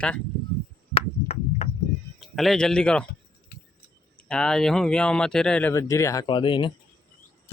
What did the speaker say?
કા? હલે જલ્દી કરો. આ હું વ્યાવમાંથી રહે એટલે પછી ધીરે હાંકવા દઈને.